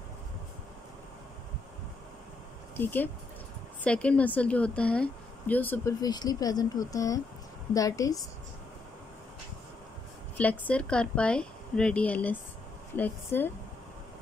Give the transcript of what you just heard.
ठीक है। Second muscle जो होता है जो सुपरफिशियली प्रेजेंट होता है that is flexor carpi radialis, flexor।